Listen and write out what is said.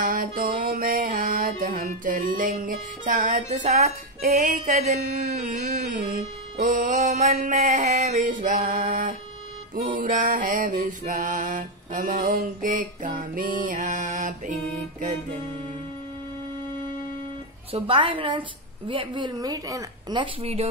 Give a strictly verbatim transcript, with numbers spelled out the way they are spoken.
हाथों में हाथ हम चलेंगे साथ साथ एक दिन। ओ मन में है विश्वास, पूरा है विश्वास, हम होंगे कामयाब एक दिन। So bye friends, we will meet in next video.